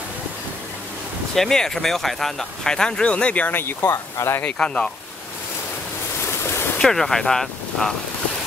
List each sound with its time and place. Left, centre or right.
1.3 s speech: centre
3.4 s speech: left
3.9 s speech: left
4.4 s speech: left
6.8 s speech: centre